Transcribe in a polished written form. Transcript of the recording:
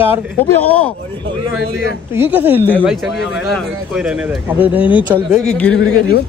यार, वो भी हाँ। तो ये कैसे हिल रही है? भाई चलिए, कोई रहने दे। अबे नहीं नहीं चल बे, कि गिर विर के।